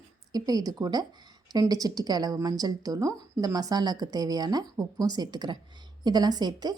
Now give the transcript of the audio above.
இப்போ இது கூட 2 சிட்டிக்கை அளவு மஞ்சள் தூளும் இந்த மசாலாவுக்கு தேவையான உப்பும் சேர்த்துக்கிறேன். இதெல்லாம் சேர்த்து